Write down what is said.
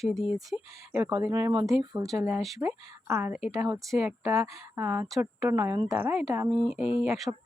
দিয়েছি, এবার কদিনের মধ্যেই ফুল চলে আসবে। আর এটা হচ্ছে একটা ছোট্ট নয়নতারা, এটা আমি এই এক সপ্তাহ।